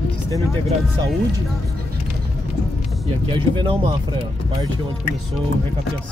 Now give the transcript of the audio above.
Sistema Integrado de Saúde. E aqui é a Juvenal Mafra, ó, parte onde começou a recapeação.